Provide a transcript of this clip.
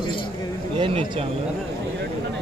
A news channel?